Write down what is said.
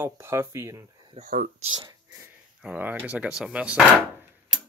All puffy and it hurts. I don't know, I guess I got something else there.